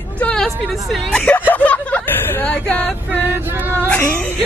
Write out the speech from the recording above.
Don't ask me to sing. But I got friends.